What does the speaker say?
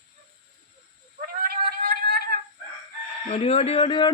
ഓടി ഓടി ഓടി.